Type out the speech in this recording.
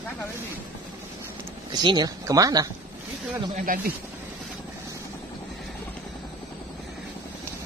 Ke sini lah. Kemana? Itu lah yang tadi.